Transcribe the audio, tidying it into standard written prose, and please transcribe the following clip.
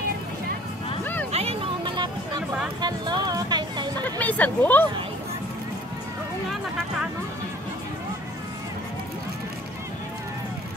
Ayan o, malapit na ba? Hello, kain tayo na. Bakit may sago? Oo nga, nakakaano.